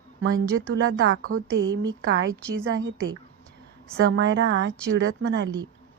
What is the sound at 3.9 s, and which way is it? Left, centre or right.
Speech, right.